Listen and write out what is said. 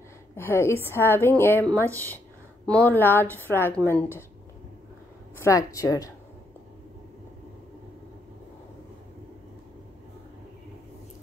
is having a much more large fragment fractured.